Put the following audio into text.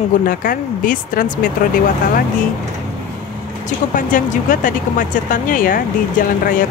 Menggunakan bis Transmetro Dewata lagi. Cukup panjang juga tadi kemacetannya ya di Jalan Raya.